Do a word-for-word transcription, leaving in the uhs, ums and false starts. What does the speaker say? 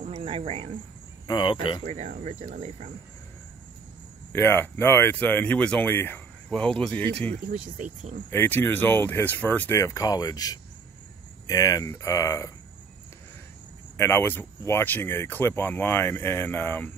In Iran. Oh, okay. That's where they're originally from. Yeah, no, it's uh, and he was only, how old was he? eighteen? He, he was just eighteen. eighteen years old, his first day of college. And, uh, and I was watching a clip online, and um,